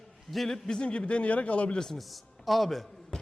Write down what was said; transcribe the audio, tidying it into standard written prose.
Gelip bizim gibi deneyerek alabilirsiniz. Abi.